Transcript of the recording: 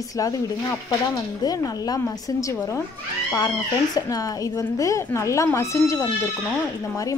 விசிலாவது விடுங்க. அப்போ தான் வந்து நல்லா மசிஞ்சு வரும். பாருங்கள் ஃப்ரெண்ட்ஸ், நான் இது வந்து நல்லா மசிஞ்சு வந்திருக்கணும். இந்த மாதிரி.